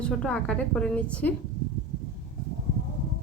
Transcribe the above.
ছোট আকারে করে নিচ্ছি।